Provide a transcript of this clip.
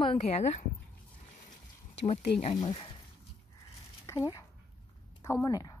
មើលក្រៅចាំមើលទាញឲ្យមើលឃើញទេធំហ្នឹង។